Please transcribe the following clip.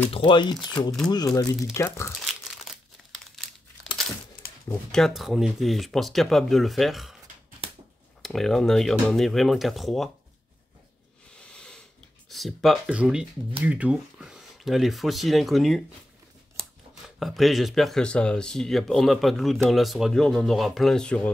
3 hits sur 12, on avait dit 4. Donc 4, on était, je pense, capable de le faire. Et là, on en est vraiment qu'à 3. C'est pas joli du tout. Allez, fossile inconnu. Après, j'espère que ça, si on n'a pas de loot dans l'As Radio, on en aura plein sur.